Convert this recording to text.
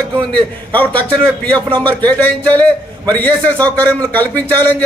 ఉంది. కాబట్టి తక్షణమే పిఎఫ్ నంబర్ కేటాయించాలి, మరి ఈఎస్ఐ సౌకర్యములు కల్పించాలని.